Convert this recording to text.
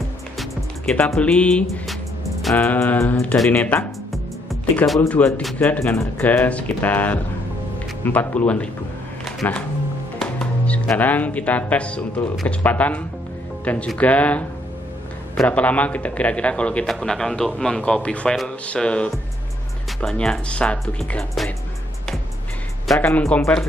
Kita beli dari Netac 32 GB dengan harga sekitar 40-an ribu. Nah, sekarang kita tes untuk kecepatan dan juga berapa lama kita kira-kira kalau kita gunakan untuk mengcopy file sebanyak 1 GB. Kita akan mengcompare.